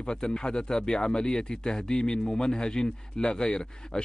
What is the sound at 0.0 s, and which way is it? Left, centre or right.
Speech, left.